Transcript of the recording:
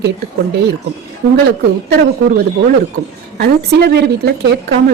கேட்டுக்கொண்டே இருக்கும். உங்களுக்கு உத்தரவு கூறுவது போல் இருக்கும். அது சில பேர் வீட்டில் கேட்காமல்.